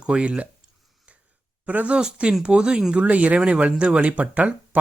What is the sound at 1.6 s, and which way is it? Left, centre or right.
Speech, right.